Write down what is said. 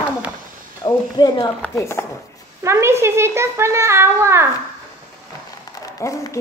Open up this one. Mami, si necesitas poner agua. Eso es.